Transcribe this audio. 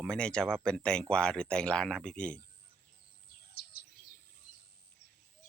ไม่แน่ใจว่าเป็นแตงกวาหรือแตงล้านนะพี่ๆ